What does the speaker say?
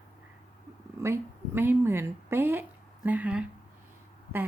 ไม่เหมือนเป๊ะนะคะ แต่